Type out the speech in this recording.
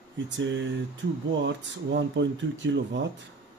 It's a 2 boards, 1.2 kilowatt.